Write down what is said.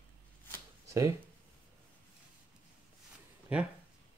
See? Yeah.